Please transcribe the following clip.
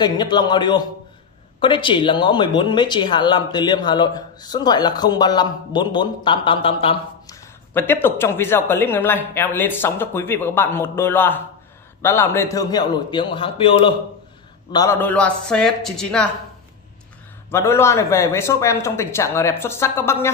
Kênh Nhất Long Audio. Có địa chỉ là ngõ 14 Mễ Trì, Hạ Lam, Từ Liêm, Hà Nội. Số điện thoại là 035 44 8888. Và tiếp tục trong video clip ngày hôm nay, em lên sóng cho quý vị và các bạn một đôi loa đã làm nên thương hiệu nổi tiếng của hãng Pioneer. Đó là đôi loa CS99A. Và đôi loa này về với shop em trong tình trạng đẹp xuất sắc các bác nhé.